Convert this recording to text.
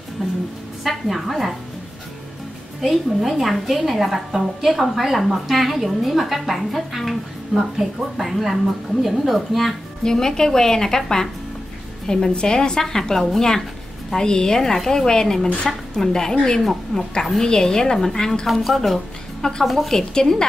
Mình xắt nhỏ lại. Ý mình nói nhầm chứ này là bạch tuộc chứ không phải là mực ha. Ví dụ nếu mà các bạn thích ăn mực thì các bạn làm mực cũng vẫn được nha. Như mấy cái que nè các bạn, thì mình sẽ xắt hạt lựu nha. Tại vì là cái que này mình xắt, mình để nguyên một cọng như vậy là mình ăn không có được, nó không có kịp chín đâu.